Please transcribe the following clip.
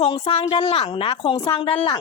ครงสร้างด้านหลังนะ โครงสร้างด้านหลัง